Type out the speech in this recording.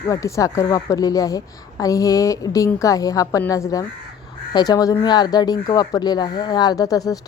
वाटी साखर वापरलेली आहे आणि हे डिंक आहे हा 50 ग्रॅम, ह्याच्यामधून मी अर्धा डिंक वापरलेला आहे आणि अर्धा तसंच.